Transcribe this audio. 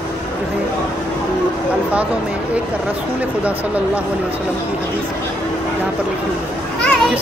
जो है अल्फाजों में एक रसूल खुदा सल्लल्लाहु अलैहि वसल्लम की हदीस यहाँ पर लिखी हुई है।